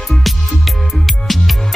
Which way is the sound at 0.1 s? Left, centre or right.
Centre.